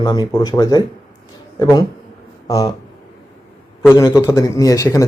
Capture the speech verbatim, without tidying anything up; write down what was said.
আমি পৌরসভায় যাই এবং প্রয়োজনীয় তথ্য নিয়ে সেখানে।